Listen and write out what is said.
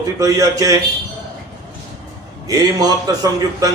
হইয়াছে। এই মহত্ব সংযুক্ত।